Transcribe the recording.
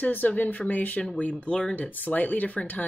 Of information we learned at slightly different times.